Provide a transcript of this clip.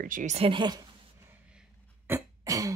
Juice in it.